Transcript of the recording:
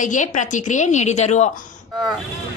ಪ್ರತಿಕ್ರಿಯೆ ನೀಡಿದರು.